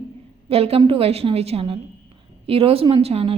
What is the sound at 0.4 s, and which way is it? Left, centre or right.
Speech, right.